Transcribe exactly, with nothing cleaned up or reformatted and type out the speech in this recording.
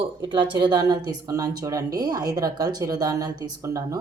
ఇట్లా చిరుధాన్యాలు తీసుకున్నాను చూడండి, ఐదు రకాల చిరుధాన్యాలు తీసుకున్నాను.